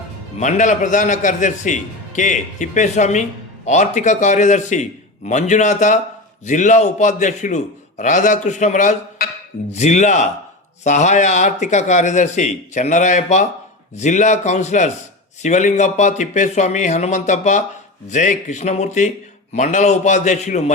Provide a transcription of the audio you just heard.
మండల ప్రధాన కార్యదర్శి కె తిప్పేస్వామి, ఆర్థిక కార్యదర్శి మంజునాథ, జిల్లా ఉపాధ్యక్షులు రాధాకృష్ణంరాజ్, జిల్లా సహాయ ఆర్థిక కార్యదర్శి చెన్నరాయప్ప, జిల్లా కౌన్సిలర్స్ శివలింగప్ప, తిప్పేస్వామి, హనుమంతప్ప, జయ కృష్ణమూర్తి, మండల ఉపాధ్యక్షులు.